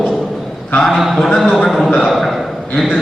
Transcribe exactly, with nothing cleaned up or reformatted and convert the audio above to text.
కానీ కొనంది ఒకటి ఉంటుంది అక్కడ. ఏంటి?